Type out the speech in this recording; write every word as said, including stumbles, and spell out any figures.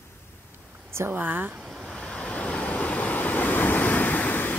走啊。